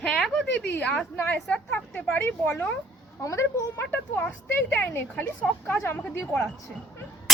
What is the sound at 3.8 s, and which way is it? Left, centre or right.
A woman's voice, left.